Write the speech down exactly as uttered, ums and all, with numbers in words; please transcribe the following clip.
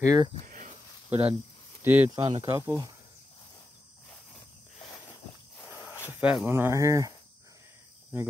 Here, but I did find a couple. It's a fat one right here.